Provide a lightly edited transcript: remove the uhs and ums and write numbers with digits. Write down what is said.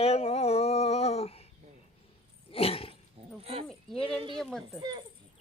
Ngo. Yerendiye matu.